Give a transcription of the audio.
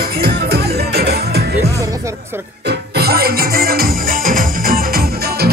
एक सरक सरक सरक.